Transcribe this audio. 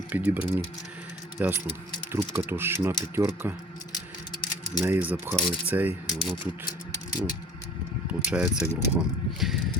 Підібрані, ясно, трубка товщина п'ятерка, в неї запхали цей, воно тут, ну, виходить, як рухоме.